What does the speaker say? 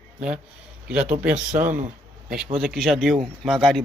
Né? Que já tô pensando, minha esposa aqui já deu uma.